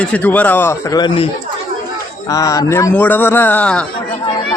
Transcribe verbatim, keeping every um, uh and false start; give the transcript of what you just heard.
इथे उभा राहा सगळ्यांनी. हा, नेम मोडा ना.